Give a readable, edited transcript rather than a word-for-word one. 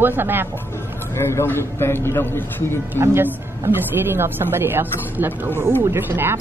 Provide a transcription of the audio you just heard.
Want some apple? Yeah, you don't get fed, you don't get treated to. I'm just eating up somebody else's leftover. Ooh, there's an apple.